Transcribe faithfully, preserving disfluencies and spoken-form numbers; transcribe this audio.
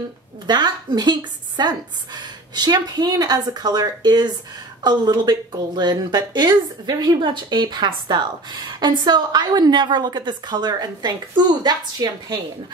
That makes sense. Champagne as a color is a little bit golden, but is very much a pastel. And so I would never look at this color and think, ooh, that's champagne.